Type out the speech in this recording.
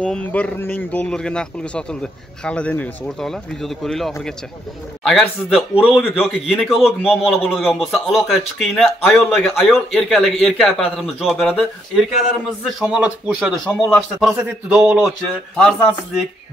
11 ming dollarga naqd pulga sotildi. Холодильник o'rtoqlar, videoda ko'ringlar oxirigacha. Agar sizda urologik yoki ginekologik muammolar bo'ladigan bo'lsa, aloqaga chiqinglar. Ayollarga ayol, erkaklarga erkak operatorimiz javob beradi. Erkaklarimizni shamollatib qo'yishadi, shamollashni, prostatitni davolovchi, farzandsizlik.